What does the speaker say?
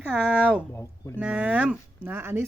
คาว บอกปริมาณ น้ำนะอันนี้